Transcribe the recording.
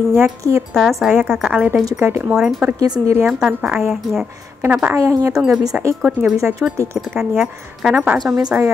Kita, saya, kakak Ale dan juga adik Moren pergi sendirian tanpa ayahnya. Kenapa ayahnya itu nggak bisa ikut, nggak bisa cuti gitu kan ya? Karena pak suami saya